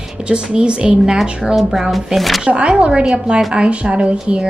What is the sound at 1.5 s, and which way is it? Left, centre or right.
Speech, centre.